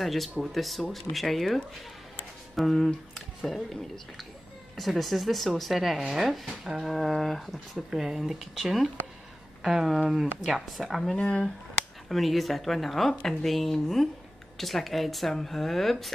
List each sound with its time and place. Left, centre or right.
0.0 s speech: centre
7.7 s speech: centre
11.1 s speech: centre
12.1 s speech: centre